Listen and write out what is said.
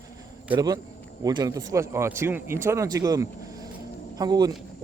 여러분 오늘 저녁도 지금 인천은 지금 한국은.